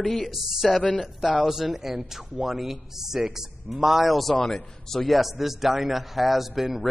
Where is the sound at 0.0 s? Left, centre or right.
Left.